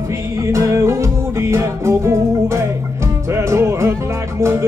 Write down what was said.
Fine ord, de er på god vei til å ødelegge.